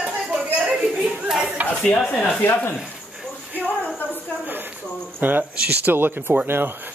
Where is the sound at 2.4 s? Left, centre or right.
Left.